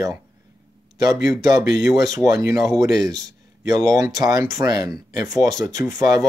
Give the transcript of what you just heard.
WWUS1, you know who it is. Your longtime friend, Enforcer 250.